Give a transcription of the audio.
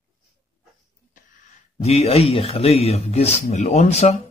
دي أي خلية في جسم الأنثى.